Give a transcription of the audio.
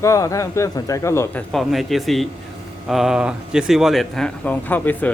ก็ถ้าเพื่อนๆสนใจก็โหลดแพลตฟอร์มใน JC Wallet ฮะลองเข้าไป search.